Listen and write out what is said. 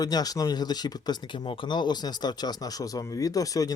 Доброго дня, шановні глядачі і підписники мого каналу. Ось настав час нашого з вами відео. Сьогодні